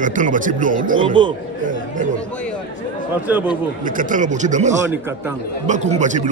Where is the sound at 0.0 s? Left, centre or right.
Right.